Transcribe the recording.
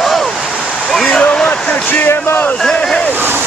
We don't want your GMOs, hey, hey!